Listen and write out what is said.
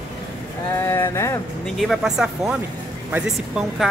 É, né? Ninguém vai passar fome. Mas esse pão, cara.